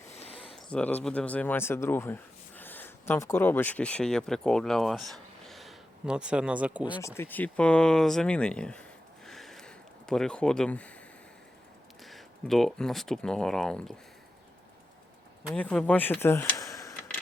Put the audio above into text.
Зараз будемо займатися другою. Там в коробочці ще є прикол для вас. Ну, це на закуску. Ти типу замінені. Переходимо до наступного раунду. Ну, як ви бачите,